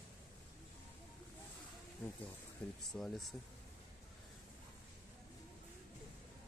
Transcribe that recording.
Это вот рипсалисы.